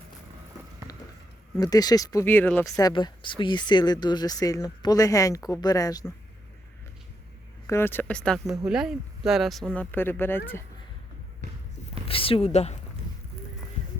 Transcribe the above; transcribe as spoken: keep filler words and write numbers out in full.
Бо ти щось повірила в себе, в свої сили дуже сильно. Полегенько, обережно. Коротше, ось так ми гуляємо. Зараз вона перебереться всюди.